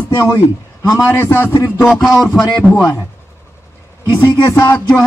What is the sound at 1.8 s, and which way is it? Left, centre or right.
Speech, centre.